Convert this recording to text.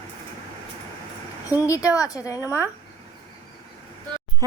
হিন্দিতেও আছে, তাই না মা?